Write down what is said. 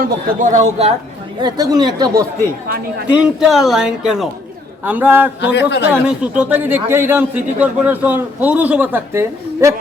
বক্তব্য রাহুঘাট এতগুনি একটা বস্তি, তিনটা লাইন কেন? আমরা সর্বস্ব আমি ছোট থেকে দেখতে এরকম সিটি কর্পোরেশন পৌরসভা থাকতে।